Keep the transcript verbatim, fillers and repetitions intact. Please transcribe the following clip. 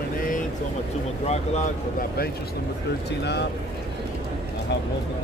Eight, on my two Dracula, because I bench number thirteen up. I have one.